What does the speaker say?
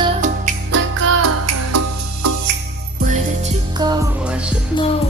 My God, where did you go? I should know.